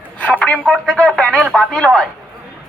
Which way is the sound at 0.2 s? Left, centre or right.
Centre.